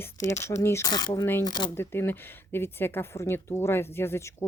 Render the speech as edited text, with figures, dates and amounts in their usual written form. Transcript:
Якщо ніжка повненька в дитини, дивіться, яка фурнітура з язичком.